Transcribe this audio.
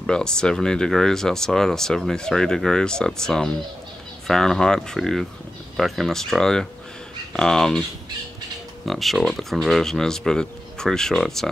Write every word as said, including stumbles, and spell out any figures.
About seventy degrees outside, or seventy-three degrees. That's um, Fahrenheit for you back in Australia. Um, not sure what the conversion is, but it's pretty sure it's